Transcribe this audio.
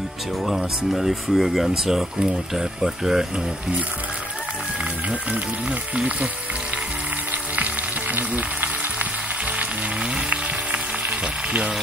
You want to smell the fragrance come out of the pot right now, people. Nothing good enough, people. Nothing good. Pot can't.